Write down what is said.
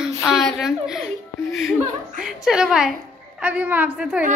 और चलो बाय, अभी हम आपसे थोड़ी।